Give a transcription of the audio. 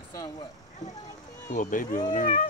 Son, what? Little baby over there.